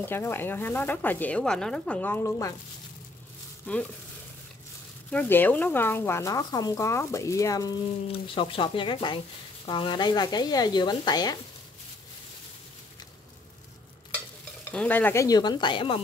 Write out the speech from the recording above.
Cho các bạn ha, nó rất là dẻo và nó rất là ngon luôn bạn. Nó dẻo, nó ngon và nó không có bị sột sột nha các bạn. Còn đây là cái dừa bánh tẻ. Đây là cái dừa bánh tẻ mà.